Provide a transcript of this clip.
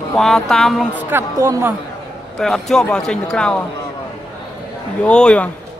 បាទតាមលងស្កាត់ទាន់បាទតែអត់ជាប់បាទចេញទៅក្រៅយោយបាទ។